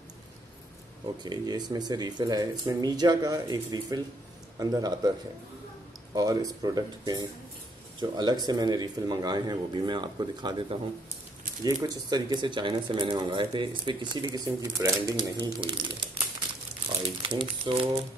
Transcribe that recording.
Okay, ये इसमें से रिफ़िल है। इसमें मीजा का एक रिफ़िल अंदर आता है और इस प्रोडक्ट पे जो अलग से मैंने रिफ़िल मंगाए हैं वो भी मैं आपको दिखा देता हूँ। ये कुछ इस तरीके से चाइना से मैंने मंगाए थे। इस पर किसी भी किस्म की ब्रांडिंग नहीं हुई है, I think so.